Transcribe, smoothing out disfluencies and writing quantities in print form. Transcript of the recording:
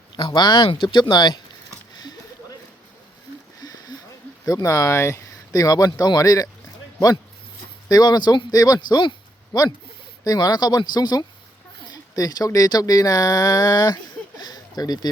อ่ะวางจุ๊บจุ๊บหน่อย จุ๊บหน่อยตีหัวบนตรงหัวดิ บน ตีบนสูงตีบนสูงบนตีหัวแล้วเข้าบนสูงสูง ตีโชคดีโชคดีนะ โชคดีปี